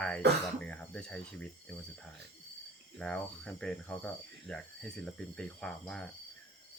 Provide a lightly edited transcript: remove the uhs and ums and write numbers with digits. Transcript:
ายอีกวันหนึ่งอะครับได้ใช้ชีวิตในวันสุดท้าย แล้วแคมเปญเขาก็อยากให้ศิลปินตีความว่า